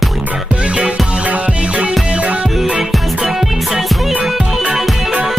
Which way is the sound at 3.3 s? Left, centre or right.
Centre.